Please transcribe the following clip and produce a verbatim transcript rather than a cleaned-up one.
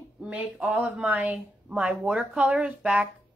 Make all of my, my watercolors back.